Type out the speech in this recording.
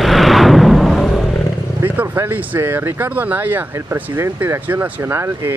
Víctor Félix, Ricardo Anaya, el presidente de Acción Nacional,